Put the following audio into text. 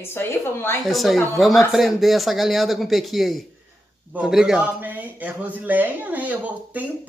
Isso aí, vamos lá então. É isso aí, vamos aprender essa galinhada com pequi aí. Bom, Muito obrigado. Meu nome é Rosileia, né? Eu vou tentar.